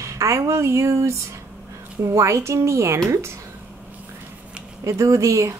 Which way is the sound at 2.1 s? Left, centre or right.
Right.